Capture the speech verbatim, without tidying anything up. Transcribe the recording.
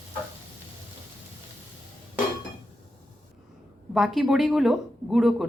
বাকি বড়িগুলো গুঁড়ো করে।